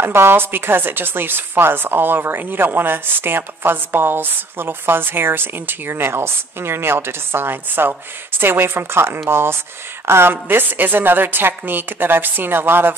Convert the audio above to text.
Balls because it just leaves fuzz all over, and you don't want to stamp fuzz balls, little fuzz hairs into your nails, in your nail design. So stay away from cotton balls. This is another technique that I've seen a lot of.